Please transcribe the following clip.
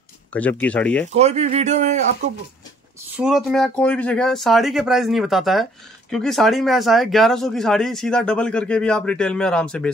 गजब की साड़ी है। कोई भी वीडियो में आपको सूरत में या कोई भी जगह साड़ी के प्राइस नहीं बताता है, क्योंकि साड़ी में ऐसा है 1100 की साड़ी सीधा डबल करके भी आप रिटेल में आराम से बेच।